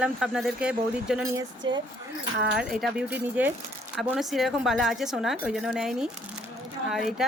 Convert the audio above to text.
আপনাদেরকে বৌদির জন্য নিয়ে এসছে। আর এটা বিউটি নিজের, আর বনশ্রীর এরকম বালা আছে সোনার, ওই জন্য নেয়নি। আর এটা।